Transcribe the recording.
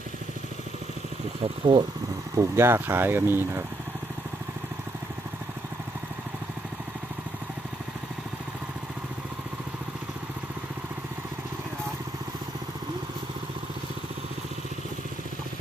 ปลูกข้าวโพด ปลูกหญ้าขายก็มีนะครับ